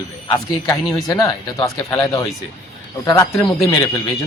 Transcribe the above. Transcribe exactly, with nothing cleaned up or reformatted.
আজকে এই কাহিনী হয়েছে না, এটা তো আজকে ফেলায় দেওয়া হয়েছে, ওটা রাত্রের মধ্যে মেরে ফেলবে। এই জন্য।